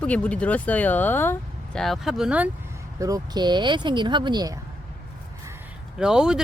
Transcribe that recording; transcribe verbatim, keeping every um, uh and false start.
예쁘게 물이 들었어요. 자, 화분은 이렇게 생긴 화분이에요. 러우드.